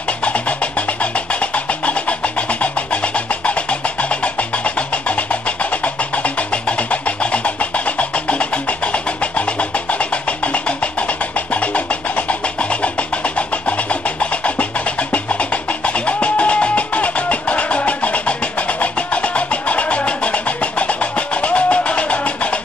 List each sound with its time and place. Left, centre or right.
0.2 s music: left